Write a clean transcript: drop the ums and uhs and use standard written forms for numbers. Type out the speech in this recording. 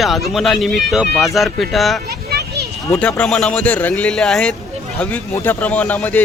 आगमनानिमित्त बाजारपेठा मोठ्या प्रमाणामध्ये रंगलेल्या आहेत. भाविक मोठ्या प्रमाणामध्ये.